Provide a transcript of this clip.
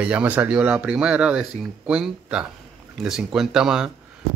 Ya me salió la primera de 50, de 50 más.